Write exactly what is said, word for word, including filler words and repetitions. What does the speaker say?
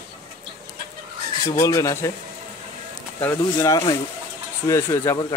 কিছু বলবেন আছে? তারা দুজন আরামে শুয়ে শুয়ে যাবার।